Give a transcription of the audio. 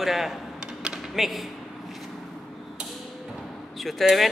MIG. Si ustedes ven,